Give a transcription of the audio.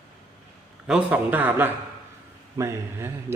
แล้วสองดาบล่ะ แหม